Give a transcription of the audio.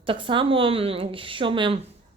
Так само, якщо ми